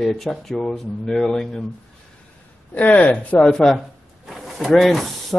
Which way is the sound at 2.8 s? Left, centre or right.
Centre.